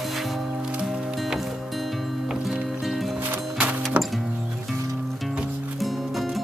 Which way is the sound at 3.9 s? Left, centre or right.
Centre.